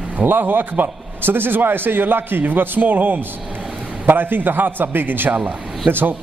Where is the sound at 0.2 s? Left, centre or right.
Right.